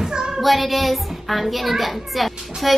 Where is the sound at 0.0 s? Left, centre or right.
Centre.